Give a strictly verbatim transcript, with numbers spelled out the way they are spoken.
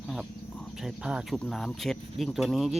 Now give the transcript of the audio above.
นะครับใช้ผ้าชุบน้ำเช็ด ยิ่งตัวนี้